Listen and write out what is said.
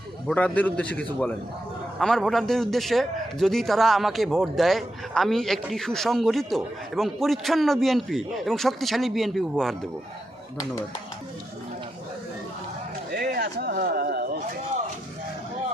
ভোটারদের উদ্দেশ্যে কিছু বলেন। আমার ভোটারদের উদ্দেশ্যে, যদি তারা আমাকে ভোট দেয়, আমি একটি সুসংগঠিত এবং পরিচ্ছন্ন বিএনপি এবং শক্তিশালী বিএনপি উপহার দেব। ধন্যবাদ।